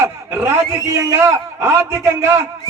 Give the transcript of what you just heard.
రాజకీయంగా, ఆర్థికంగా.